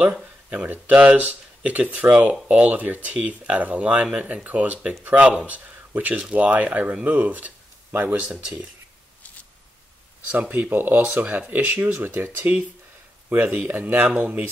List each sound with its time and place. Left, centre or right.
0.0 s a sound: centre
0.7 s speech: centre
8.3 s speech: centre
10.3 s speech: right